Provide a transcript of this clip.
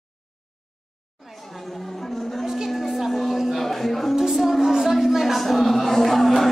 Mas quem é que não sabe o que é? Tu só os olhos mais nada.